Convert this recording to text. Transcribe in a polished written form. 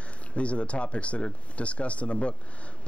These are the topics that are discussed in the book.